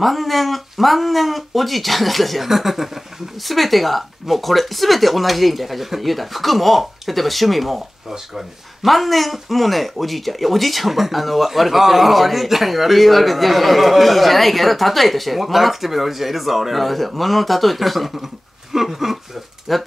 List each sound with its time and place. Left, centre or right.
0.0 s speech: centre
19.7 s speech: centre